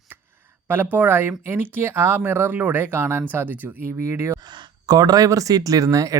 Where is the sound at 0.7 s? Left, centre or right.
Right.